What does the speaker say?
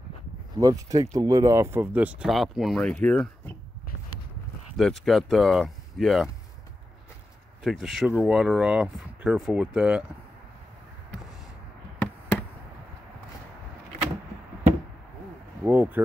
Let's take the lid off of this top one right here. That's got the, yeah. Take the sugar water off. Careful with that. Whoa, careful.